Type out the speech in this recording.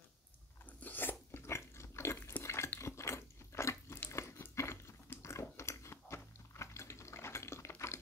(no speech)